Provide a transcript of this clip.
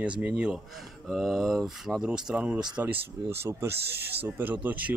Změnilo. Na druhou stranu dostali soupeř otočil.